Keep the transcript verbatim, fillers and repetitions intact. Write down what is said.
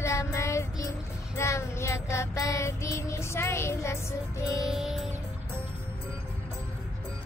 Mardini Ramyakapardini Shailasute.